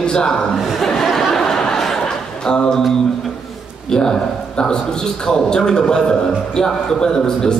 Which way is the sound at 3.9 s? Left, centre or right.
Centre.